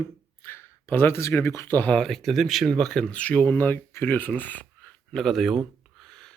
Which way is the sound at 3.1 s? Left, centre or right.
Left.